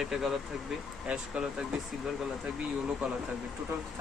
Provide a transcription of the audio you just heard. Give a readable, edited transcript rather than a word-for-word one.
একটা কালার থাকবে, ash colour থাকবে, সিলভার কালার থাকবে, ইয়েলো কালার থাকবে। টোটাল।